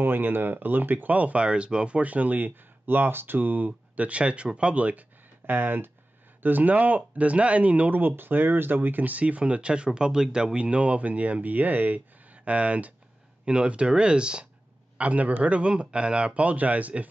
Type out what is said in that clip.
In the Olympic qualifiers, but unfortunately lost to the Czech Republic. And there's not any notable players that we can see from the Czech Republic that we know of in the NBA. And, you know, if there is, I've never heard of them, and I apologize if